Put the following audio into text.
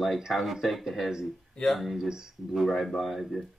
Like how he faked the hezzy. Yeah. And he just blew right by you.